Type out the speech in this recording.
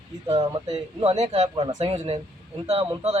ಮತ್ತು ಇನ್ನೂ ಅನೇಕ ಆ್ಯಪ್ಗಳನ್ನ ಸಂಯೋಜನೆ ಇಂಥ ಮುಂತಾದ.